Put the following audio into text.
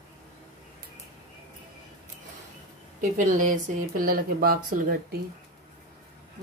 టిఫిన్లు వేసి పిల్లలకి బాక్సులు కట్టి.